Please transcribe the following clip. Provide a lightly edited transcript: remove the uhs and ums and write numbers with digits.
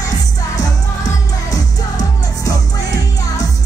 But I wanna let it go. Let's go way out.